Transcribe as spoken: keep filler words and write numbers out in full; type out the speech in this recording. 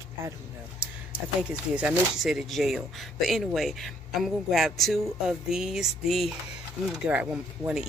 I don't know. I think it's this. I know she said a gel. But anyway, I'm gonna grab two of these. The I'm gonna grab one, one of